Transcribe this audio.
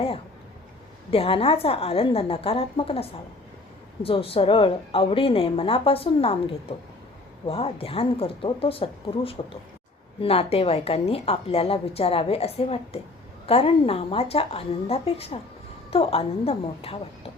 आहोत. ध्यानाचा आनंद नकारात्मक नसावा. जो सरळ आवडीने मनापासून नाम घेतो वा ध्यान करतो तो सत्पुरुष होतो. नातेवाईकांनी आपल्याला विचारावे असे वाटते, कारण नामाच्या आनंदापेक्षा तो आनंद मोठा वाटतो.